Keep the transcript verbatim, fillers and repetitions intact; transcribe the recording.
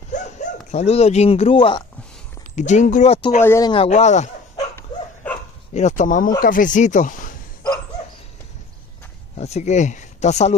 Saludos, Jim Grúa. Jim Grúa estuvo ayer en Aguada y nos tomamos un cafecito. Así que está saludando.